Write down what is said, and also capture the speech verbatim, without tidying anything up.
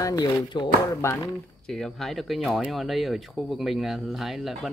Nhiều chỗ bán chỉ hái được cây nhỏ, nhưng mà đây ở khu vực mình là hái lại vẫn.